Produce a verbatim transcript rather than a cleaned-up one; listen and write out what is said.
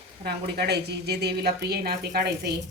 रांगोळी काढायची, जे देवीला प्रिय आहे ना ते काढायचं आहे.